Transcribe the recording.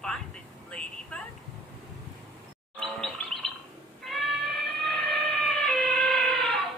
Find the ladybug.